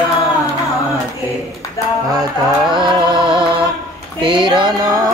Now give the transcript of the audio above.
दाता तेरा नाम।